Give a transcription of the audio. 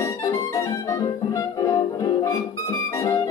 (no speech)